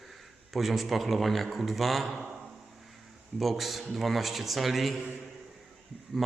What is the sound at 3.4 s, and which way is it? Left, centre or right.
Speech, centre.